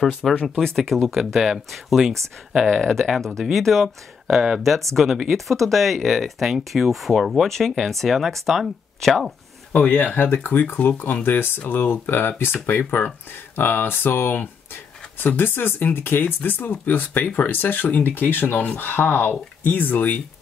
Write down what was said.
version, please take a look at the links at the end of the video. That's gonna be it for today. Thank you for watching and see you next time. Ciao! Oh yeah, I had a quick look on this little piece of paper. So this is indicates, this little piece of paper is actually indication on how easily